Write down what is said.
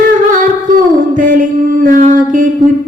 വാർക്കൂന്തലിന്നാകെ.